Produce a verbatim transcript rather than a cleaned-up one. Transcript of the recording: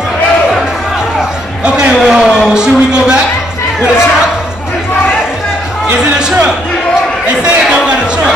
Okay, well, should we go back with a truck? Is it a truck? They say it don't got a truck.